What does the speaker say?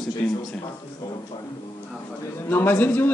Não, mas eles iam.